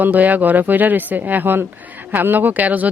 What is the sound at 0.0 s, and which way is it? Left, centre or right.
Speech, right.